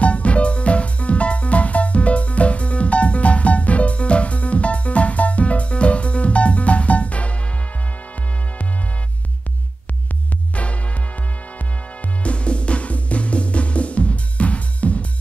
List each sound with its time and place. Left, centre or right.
0.0 s music: left
10.5 s music: left
12.2 s drum: left